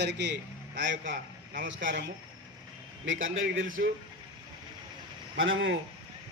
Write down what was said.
అందరికీ నా యొక్క నమస్కారము. మీకు అందరికీ తెలుసు, మనము.